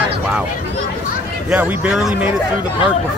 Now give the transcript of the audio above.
Wow. Yeah, we barely made it through the park before.